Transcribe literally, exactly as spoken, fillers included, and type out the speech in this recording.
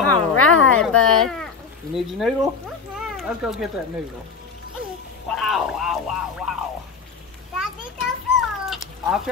All right, bud. You need your noodle? Let's go get that noodle. Wow, wow, wow, wow. Daddy, don't go. I'll